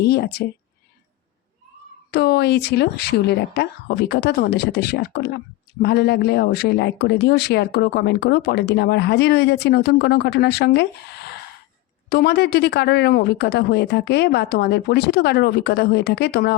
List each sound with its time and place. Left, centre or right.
0.0 s speech: left
2.0 s speech: left